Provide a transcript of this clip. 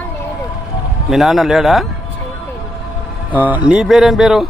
మీ నాన్న లేడా? నీ పేరేం పేరు?